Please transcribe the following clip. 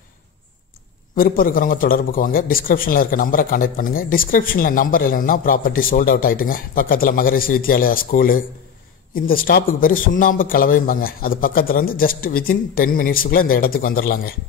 விருப்பம் இருக்கிறவங்க தொடர்புக்கு வாங்க. டிஸ்கிரிப்ஷனில் இருக்க நம்பரை கான்டாக்ட் பண்ணுங்கள். டிஸ்கிரிப்ஷனில் நம்பர் இல்லைன்னா property sold out ஆகிட்டுங்க. பக்கத்தில் மகரிஷி வித்யாலயா ஸ்கூலு. இந்த ஸ்டாப்புக்கு பேர் சுண்ணாம்பு கலவைம்பாங்க. அது பக்கத்தில் இருந்து ஜஸ்ட் வித்தின் 10 மினிட்ஸுக்குள்ளே இந்த இடத்துக்கு வந்துடலாங்க.